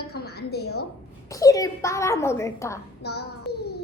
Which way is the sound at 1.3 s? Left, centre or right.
Centre.